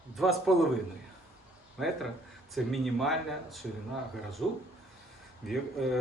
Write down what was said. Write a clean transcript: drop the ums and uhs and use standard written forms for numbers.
2,5 метра — це мінімальна ширина гаражу.